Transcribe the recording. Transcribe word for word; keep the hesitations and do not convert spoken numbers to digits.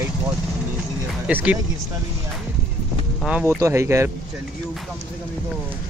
बहुत अमेजिंग है। इसकी घिसता भी नहीं यार। हाँ वो तो है ही खैर। चल गई होगी कम से कम ये तो।